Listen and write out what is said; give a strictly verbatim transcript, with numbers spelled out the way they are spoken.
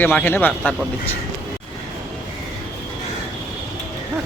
মাখে নে, তারপর দিচ্ছি।